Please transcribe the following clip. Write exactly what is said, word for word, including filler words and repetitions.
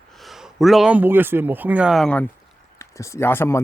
올라가면 뭐겠어요? 뭐 황량한 야산만.